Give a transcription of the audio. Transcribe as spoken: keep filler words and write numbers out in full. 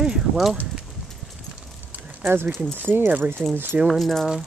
Well, as we can see, everything's doing uh,